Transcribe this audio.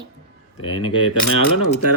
તો એને કહે તમે હાલો ને ઉતાર.